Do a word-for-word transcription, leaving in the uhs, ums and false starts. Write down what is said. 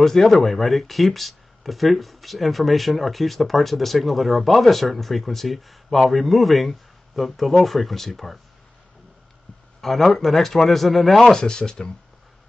The other way, right? It keeps the information or keeps the parts of the signal that are above a certain frequency while removing the, the low frequency part. Another, the next one is an analysis system.